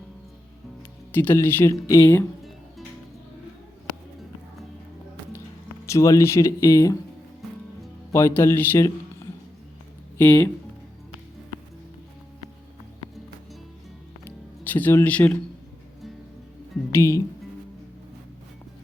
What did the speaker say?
43-এর A, 44-এর A, 45-এর A, 46-এর D.